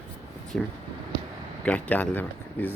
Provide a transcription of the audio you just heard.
Kim? Gel, geldi bak. İzle.